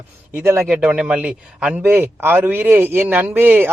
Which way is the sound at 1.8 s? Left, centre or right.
Right.